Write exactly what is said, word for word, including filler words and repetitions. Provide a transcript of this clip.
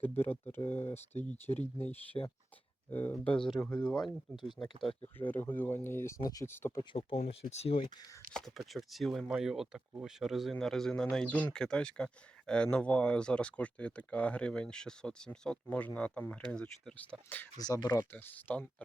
Карбюратор е, стоїть рідний ще е, без регулювання, ну, тобто на китайських вже регулювання є. Значить, стопачок повністю цілий. Стопачок цілий, маю отаку ось резина, резина Найдун, китайська. Е, Нова зараз коштує така гривень шістсот-сімсот, можна там гривень за чотириста забрати. Стан.